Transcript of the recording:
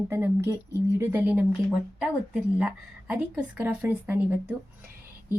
ಅಂತ ನಮಗೆ ಈ ವಿಡಿಯೋದಲ್ಲಿ ನಮಗೆ ಒಟ್ಟ ಗೊತ್ತಿರಲಿಲ್ಲ. ಅದಕ್ಕೋಸ್ಕರ ಫ್ರೆಂಡ್ಸ್, ನಾನಿವತ್ತು ಈ